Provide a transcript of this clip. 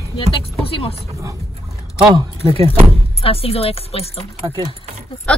Ya te expusimos. Oh, ¿de qué? Ha sido expuesto. ¿A qué?